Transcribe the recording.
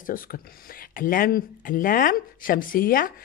اسكت. اللام شمسية.